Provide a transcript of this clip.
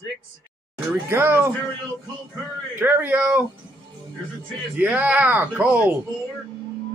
Here we go. Terrio. Yeah, Cole.